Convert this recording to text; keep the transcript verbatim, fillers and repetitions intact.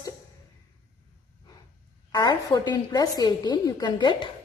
Add fourteen plus eighteen, you can get.